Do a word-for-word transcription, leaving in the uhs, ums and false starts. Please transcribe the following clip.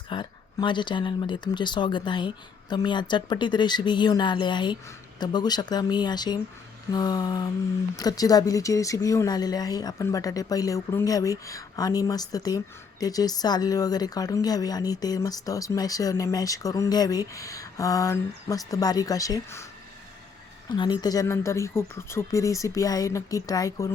नमस्कार, माझ्या चॅनलमध्ये तुमचे स्वागत आहे. तर मी आज चटपटीत रेसिपी घेऊन आले आहे. तर बघू शकता, मी असे कच्ची दाबेलीची रेसिपी घेऊन आलेले आहे. आपण बटाटे पहिले उकडून घ्यावे आणि मस्त ते त्याचे साल वगैरे काढून घ्यावे आणि ते मस्त मॅशरने मॅश करून घ्यावे मस्त बारीक असे. आणि त्याच्यानंतर ही खूप सोपी रेसिपी आहे, नक्की ट्राय करून.